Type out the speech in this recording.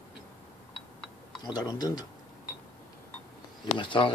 ¿No está contento? Yo me estaba.